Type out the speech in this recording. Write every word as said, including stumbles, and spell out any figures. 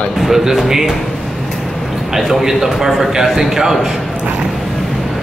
So does this mean I don't get the perfect casting couch?